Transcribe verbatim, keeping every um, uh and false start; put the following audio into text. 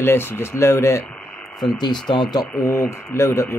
List, you just load it from d star dot org, load up your